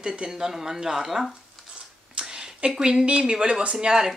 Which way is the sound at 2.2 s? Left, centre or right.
Right.